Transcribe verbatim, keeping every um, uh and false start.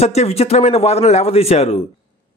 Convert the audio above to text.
సత్య విచిత్రమైన వాదన లేవదీశారు.